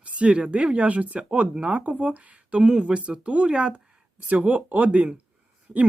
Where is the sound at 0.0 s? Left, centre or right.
Right.